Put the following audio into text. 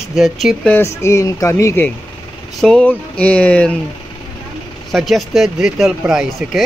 The cheapest in Camiguin. Sold in suggested retail price, okay?